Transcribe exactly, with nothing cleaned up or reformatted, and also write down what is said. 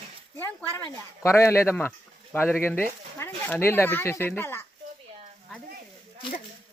ఏం కొరవని? కొరవేం లేదమ్మా, బాగా జరిగింది. ఆ నీళ్ళు తెప్పించేసేయండి.